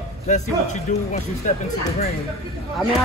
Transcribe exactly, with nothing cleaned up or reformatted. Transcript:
Let's see what you do once you step into the ring. I mean,